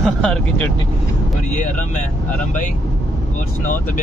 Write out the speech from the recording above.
की छुट्टी। और ये अरम है, अरम भाई और सुनाओ, तबीयत।